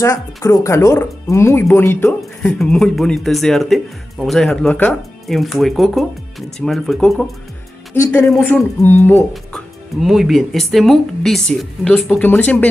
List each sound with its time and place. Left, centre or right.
0.0 s a man's voice: centre
9.3 s speech: centre